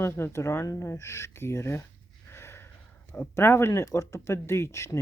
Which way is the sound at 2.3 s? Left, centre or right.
Left.